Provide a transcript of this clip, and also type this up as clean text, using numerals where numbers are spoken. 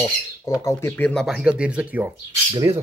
Colocar o tempero na barriga deles aqui, ó. Beleza?